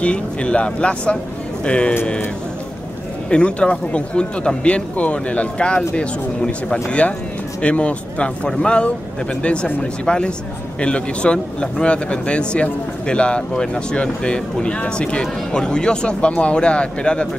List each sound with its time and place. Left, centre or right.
0.0 s speech: left
3.3 s speech: left